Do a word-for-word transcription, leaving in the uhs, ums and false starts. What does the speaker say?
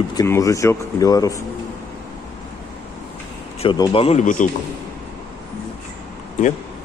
Любкин мужичок, белорус. Че, долбанули бутылку? Нет?